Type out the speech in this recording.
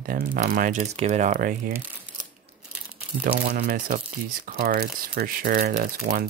them. I might just give it out right here. Don't want to mess up these cards for sure. That's one